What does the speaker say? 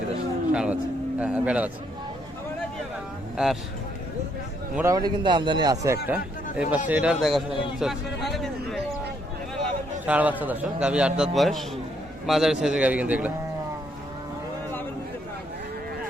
ষাঁড় বাচ্চা, হ্যাঁ, বেড়া বাচ্চা। আর মোটামুটি কিন্তু আমদানি আছে একটা। এই পাশে এটার দেখাশোনা কিন্তু চলছে। ষাঁড় বাচ্চা দর্শক, গাভি 8 দাঁত বয়স, মাঝারি সাইজের গাভি কিন্তু এগুলো।